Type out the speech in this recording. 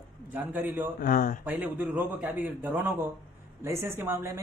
जानकारी लो। हाँ। पहले उधर रोको, क्या भी डरो को लाइसेंस के मामले में।